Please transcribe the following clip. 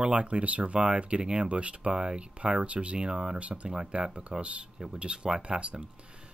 Likely to survive getting ambushed by pirates or Xenon or something like that because it would just fly past them.